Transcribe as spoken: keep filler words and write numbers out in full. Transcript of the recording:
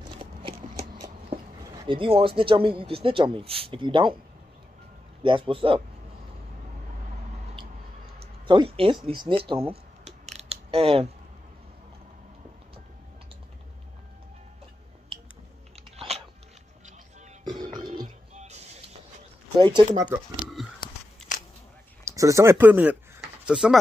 If you want to snitch on me, you can snitch on me. If you don't, that's what's up. So he instantly snitched on him. And so they took him out the... So somebody put him in... A, so somebody...